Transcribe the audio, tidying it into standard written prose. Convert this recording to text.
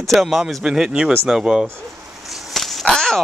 Tell mommy's been hitting you with snowballs. Ow!